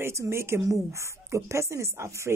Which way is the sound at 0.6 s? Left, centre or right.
Right.